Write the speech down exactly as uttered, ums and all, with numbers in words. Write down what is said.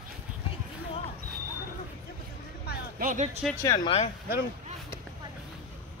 No, they're chit-chatting, Maya. Let them.